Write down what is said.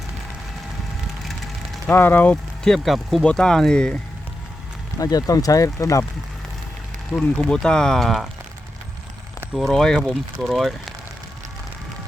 ถ้าเราเทียบกับคูโบต้านี่ น่าจะต้องใช้ระดับ รุ่นคูโบต้า ตัว100ครับผมตัว100